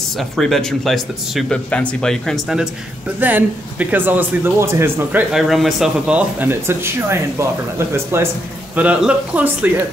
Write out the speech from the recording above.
A 3-bedroom place that's super fancy by Ukraine standards. But then, because obviously the water here is not great, I run myself a bath, and it's a giant bathroom. Like, look at this place. But look closely at